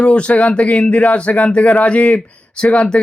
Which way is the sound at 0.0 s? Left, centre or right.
Left.